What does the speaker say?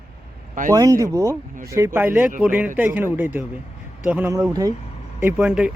Point দিব, সেই পাইলে কোঅর্ডিনেটটা এখানে উঠাইতে হবে। তো এখন আমরা উঠাই এই পয়েন্টে।